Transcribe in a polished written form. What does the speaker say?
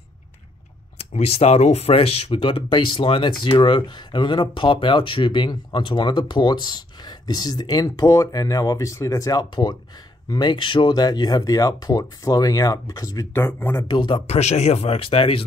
We start all fresh. We've got a baseline that's 0, and we're going to pop our tubing onto one of the ports. This is the in port, and now obviously that's out port. Make sure that you have the out port flowing out because we don't want to build up pressure here, folks. That is